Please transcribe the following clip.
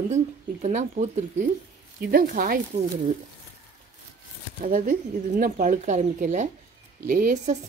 வந்து இப்போ தான் பூத்துருக்கு. இதுதான் காய்ப்புங்கிறது. அதாவது இது இன்னும் பழுக்க ஆரம்பிக்கலை, லேசாக.